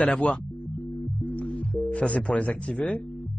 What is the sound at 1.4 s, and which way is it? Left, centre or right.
Music, left.